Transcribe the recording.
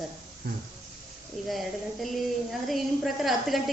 ಈಗ 2 ಗಂಟೆಲಿ ಅಂದರೆ ನಿಮ್ಮ ಪ್ರಕಾರ 10 ಗಂಟೆಗೆ.